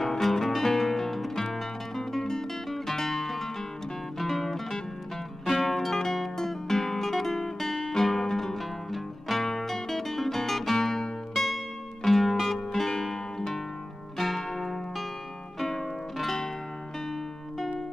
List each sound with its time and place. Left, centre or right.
0.0 s music: centre
14.1 s zither: centre
15.6 s music: centre